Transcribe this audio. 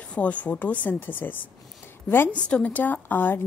for photosynthesis. When stomata are